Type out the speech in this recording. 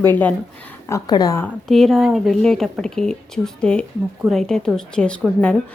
వెళ్ళాను. అక్కడ తీరా వెళ్ళేటప్పటికి చూస్తే ముగ్గురు అయితే చేసుకుంటున్నారు.